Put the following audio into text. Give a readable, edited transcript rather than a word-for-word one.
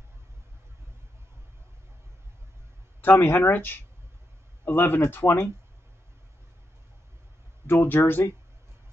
Tommy Henrich, 11 of 20. Dual jersey.